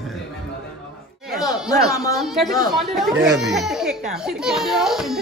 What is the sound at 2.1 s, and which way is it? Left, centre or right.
Speech, centre.